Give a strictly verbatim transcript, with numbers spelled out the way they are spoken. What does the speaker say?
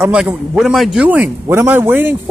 I'm like, what am I doing? What am I waiting for?